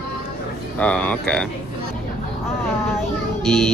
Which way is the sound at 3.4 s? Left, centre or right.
Centre.